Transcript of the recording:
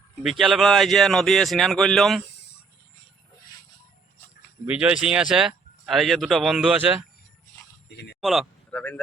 বিকেলবেলা এই যে নদী স্নান করলাম, বিজয় সিং আছে আর এই যে দুটো বন্ধু আছে। বলো। রবীন্দ্র।